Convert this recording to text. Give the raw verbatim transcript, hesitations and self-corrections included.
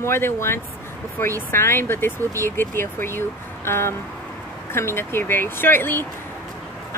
More than once before you sign, but this will be a good deal for you um, coming up here very shortly.